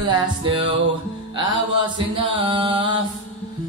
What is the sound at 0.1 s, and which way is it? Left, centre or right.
Music, centre.